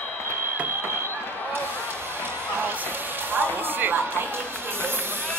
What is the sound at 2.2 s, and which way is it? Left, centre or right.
Music, right.